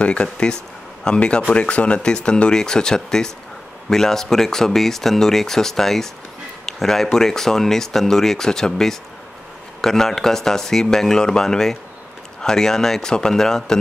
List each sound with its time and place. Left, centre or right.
0.0 s speech: left